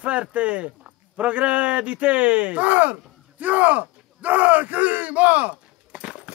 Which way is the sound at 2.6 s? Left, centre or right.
Right.